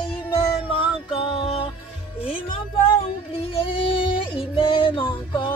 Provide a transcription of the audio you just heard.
Il m'aime encore. Il m'a pas oublié, il m'aime encore.